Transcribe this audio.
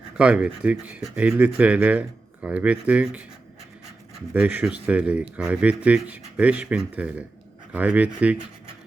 Kaybettik. 50 TL kaybettik. 500 TL'yi kaybettik. 5000 TL kaybettik.